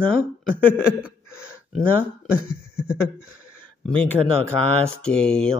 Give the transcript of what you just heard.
No? No? Mika no Kaski.